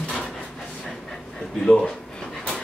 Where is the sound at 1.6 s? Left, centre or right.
Centre.